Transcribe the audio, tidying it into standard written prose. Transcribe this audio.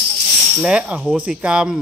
และอโหสิกรรม